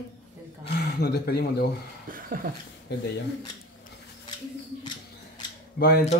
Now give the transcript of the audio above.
Nos despedimos de vos. Es de ella. Vaya, entonces.